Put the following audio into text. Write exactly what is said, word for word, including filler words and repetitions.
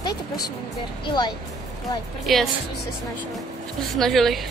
Dejte prosím odběr i like. Like, protože Yes. jsme se snažili. Jsme se snažili.